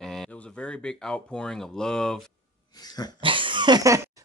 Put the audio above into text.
And there was a very big outpouring of love.